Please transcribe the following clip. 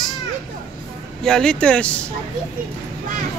Yeah, lettuce. But this is grass.